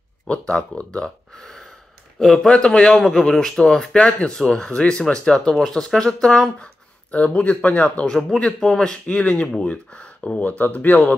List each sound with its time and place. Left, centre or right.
0.3 s speech: left
7.1 s speech: left
8.1 s speech: centre; by 11.1 s left